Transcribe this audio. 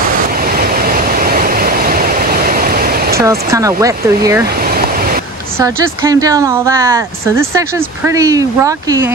Trail's kind of wet through here. So I just came down all that. So this section's pretty rocky.